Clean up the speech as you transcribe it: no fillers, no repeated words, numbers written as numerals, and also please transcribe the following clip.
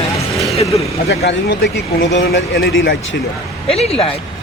এর দূরে। আচ্ছা, গাড়ির মধ্যে কি কোনো ধরনের এলইডি লাইট ছিল? LED light.